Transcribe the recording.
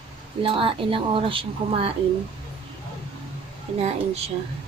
Ilang oras siyang kumain. Kinain siya.